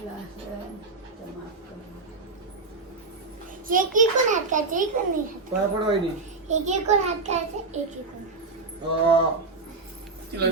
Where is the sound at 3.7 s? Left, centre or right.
Right.